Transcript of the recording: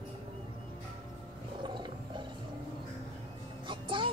A